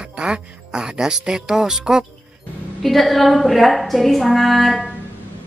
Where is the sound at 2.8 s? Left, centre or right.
Centre.